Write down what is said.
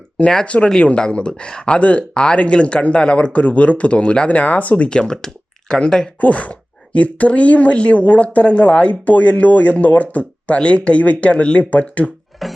Naturally ഉണ്ടാകുന്നത്. അത് ആരെങ്കിലും കണ്ടാൽ അവർക്കൊരു വെറുപ്പ് തോന്നില്ല, അതിനെ ആസ്വദിക്കാൻ പറ്റും. കണ്ടേ, ഇത്രയും വലിയ ഊളത്തരങ്ങളായിപ്പോയല്ലോ എന്നോർത്ത് തലയെ കൈവയ്ക്കാനല്ലേ പറ്റൂ.